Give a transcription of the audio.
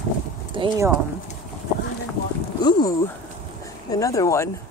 Damn. Ooh, another one.